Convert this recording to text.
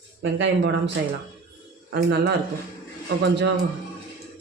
வெங்காயம் போடாமல் செய்யலாம், அது நல்லாயிருக்கும். கொஞ்சம்.